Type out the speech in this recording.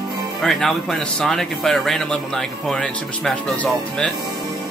Alright, now we're playing a Sonic and fight a random level 9 component in Super Smash Bros. Ultimate.